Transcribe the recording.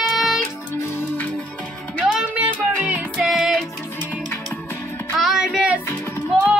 Next to me, your memory is ecstasy. I miss you more.